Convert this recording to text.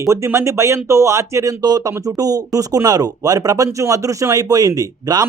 కొద్ది మంది భయంతో, ఆశ్చర్యంతో తమ చుట్టూ చూసుకున్నారు. వారి ప్రపంచం అదృశ్యం అయిపోయింది. గ్రామ.